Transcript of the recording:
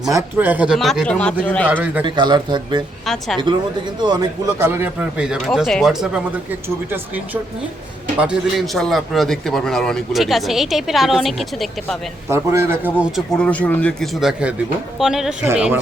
মাত্র 1000 টাকা। এটার মধ্যে কিন্তু আরো কালার থাকবে। আচ্ছা, এগুলোর মধ্যে কিন্তু অনেকগুলো কালারই আপনারা পেয়ে যাবেন। জাস্ট হোয়াটসঅ্যাপে আমাদেরকে ছবিটা স্ক্রিনশট নিয়ে পাঠিয়ে দিলে ইনশাআল্লাহ আপনারা দেখতে পারবেন আরো অনেকগুলো। ঠিক আছে, এই টাইপের আরো অনেক কিছু দেখতে পাবেন। তারপরে দেখাবো হচ্ছে 1500 রেঞ্জের কিছু দেখায় দিব। 1500 রেঞ্জ।